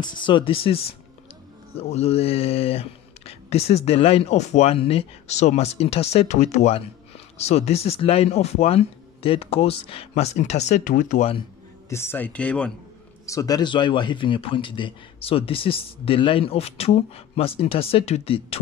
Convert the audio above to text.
So this is the line of 1, ne? So must intersect with 1. So this is line of 1 that goes, must intersect with 1 this side, uyayibona? So that is why we are having a point there. So this is the line of 2, must intersect with the 2.